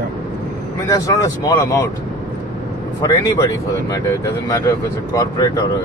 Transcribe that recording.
I mean, that's not a small amount for anybody, for that matter. It doesn't matter if it's a corporate or